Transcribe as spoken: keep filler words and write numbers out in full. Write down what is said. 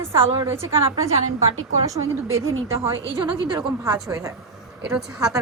সালোয়ার রয়েছে, কারণ আপনারা জানেন বাটিক করার সময় কিন্তু বেঁধে নিতে হয়, এই জন্য কিন্তু এরকম ভাঁজ হয়ে যায়। এটা হচ্ছে হাতার।